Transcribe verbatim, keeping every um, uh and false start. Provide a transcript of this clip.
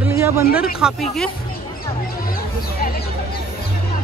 लिया बंदर खा पी के।